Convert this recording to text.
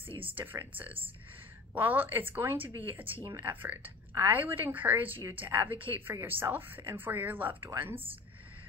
These differences? Well, it's going to be a team effort. I would encourage you to advocate for yourself and for your loved ones.